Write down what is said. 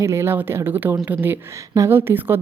లీలావతి అడుగుతూ ఉంటుంది. నగలు తీసుకో.